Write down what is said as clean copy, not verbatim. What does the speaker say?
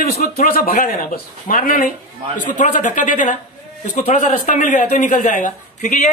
इसको थोड़ा सा भगा देना, बस मारना नहीं, इसको थोड़ा सा धक्का दे देना, इसको थोड़ा सा रास्ता मिल गया तो निकल जाएगा, क्योंकि ये।